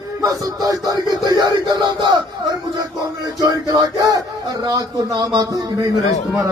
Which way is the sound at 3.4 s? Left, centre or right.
Right.